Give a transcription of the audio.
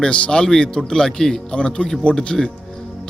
சால்வையை தொட்டிலாக்கி அவனை தூக்கி போட்டுட்டு.